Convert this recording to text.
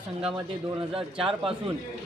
संघामध्ये 2004पासून.